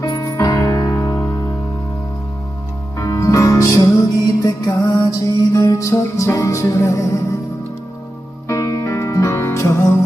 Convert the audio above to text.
중2 때까지 늘 첫째 줄에 겨우.